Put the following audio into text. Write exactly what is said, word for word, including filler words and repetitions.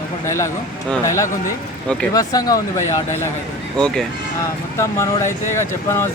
ఒక dialogue dialogue ఉంది. Okay. విభత్సంగా ఉంది భయ్య ఆ డైలాగ్ అయితే. ఓకే. ఆ, మొత్తం మనోడైతే ఇక చెప్పనవసరం.